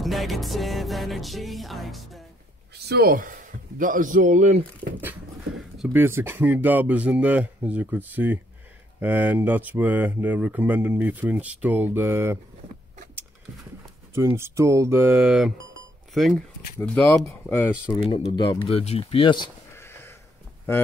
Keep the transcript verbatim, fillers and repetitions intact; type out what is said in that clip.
Negative energy, I expect. So that is all in. So basically D A B is in there, as you could see, and that's where they recommended me to install the to install the thing, the D A B, uh, sorry, not the D A B, the G P S.